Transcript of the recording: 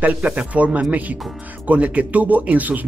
Plataforma México, con el que tuvo en sus